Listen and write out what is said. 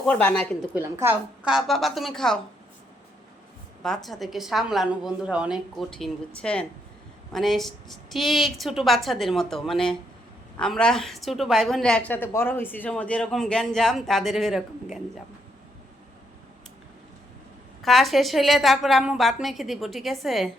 করবা না কিন্তু কইলাম, খাও খাও বাবা, তুমি খাও। বাচ্চাদেরকে সামলানো বন্ধুরা অনেক কঠিন, বুঝছেন? মানে ঠিক ছোটো বাচ্চাদের মতো, মানে আমরা ছোটো ভাই বোনরা একসাথে বড় হয়েছি সময় যেরকম গ্যাঞ্জাম, তাদেরও এরকম গ্যাঞ্জাম। খাওয়া শেষ হইলে তারপর আম্মু ভাত মেখে দিব, ঠিক আছে?